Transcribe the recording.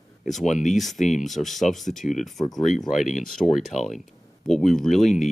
is when these themes are substituted for great writing and storytelling. What we really need